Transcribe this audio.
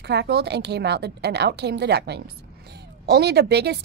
Crackled and came out, and out came the ducklings. Only the biggest.